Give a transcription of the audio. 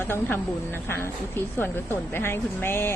ต้องทำบุญนะคะ อุทิศส่วนกุศลไปให้คุณแม่